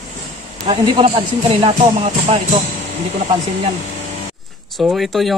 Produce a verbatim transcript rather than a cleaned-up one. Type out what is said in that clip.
Ah, hindi ko napansin kanina to mga tropa, ito. Hindi ko napansin yan. So ito yung